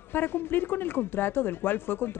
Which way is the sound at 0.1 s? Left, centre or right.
Left.